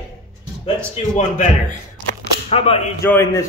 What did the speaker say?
Let's do one better. How about you join this